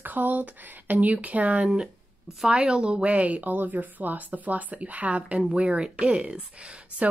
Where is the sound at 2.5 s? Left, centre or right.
Centre.